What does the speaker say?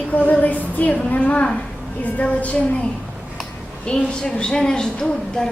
І коли листів нема із далечини, інших вже не ждуть.